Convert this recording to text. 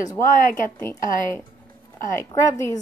Is why I grab these.